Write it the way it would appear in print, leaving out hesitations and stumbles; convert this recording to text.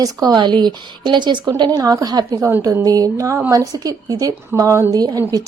చేసుకోవాలి, ఇలా చేసుకుంటేనే నాకు హ్యాపీగా ఉంటుంది, నా మనసుకి ఇదే బాగుంది అనిపించింది.